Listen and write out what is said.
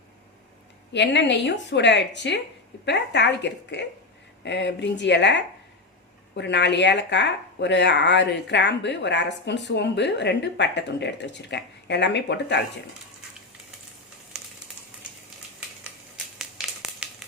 எண்ணெய் நெய்யும் சூடாயிடுச்சு. இப்போ தாளிக்கிறதுக்கு பிரிஞ்சி இலை, ஒரு 4 ஏலக்காய், ஒரு 6 கிராம்பு, ஒரு அரை ஸ்பூன் சோம்பு, 2 பட்டை துண்டு எடுத்து வச்சுருக்கேன். எல்லாமே போட்டு தாளிச்சிடணும்.